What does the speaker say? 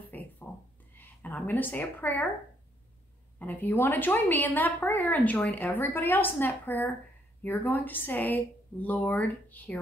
Faithful. And I'm going to say a prayer. And if you want to join me in that prayer and join everybody else in that prayer, you're going to say, Lord, hear